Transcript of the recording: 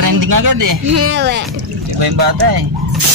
Trending agad eh. Iba yung bata eh.